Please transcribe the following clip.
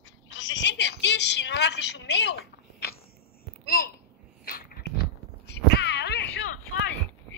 Você sempre assiste, não assiste o meu? Ah, olha só, foge.